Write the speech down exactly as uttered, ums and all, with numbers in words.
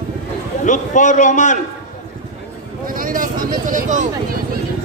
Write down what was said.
Lutfur Rahman.